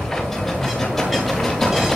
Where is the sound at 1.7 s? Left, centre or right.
Centre.